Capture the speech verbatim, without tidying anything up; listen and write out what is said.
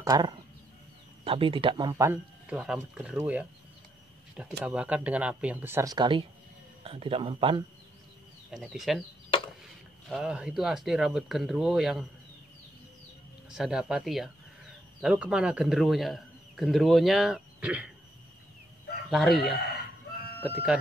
Bakar tapi tidak mempan. Itulah rambut genderuwo ya. Sudah kita bakar dengan api yang besar sekali, tidak mempan ya netizen. Uh, itu asli rambut genderuwo yang saya dapati ya. Lalu kemana genderuwonya? Genderuwonya lari ya. Ketika